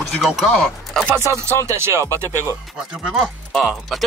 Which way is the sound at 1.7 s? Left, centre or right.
Right.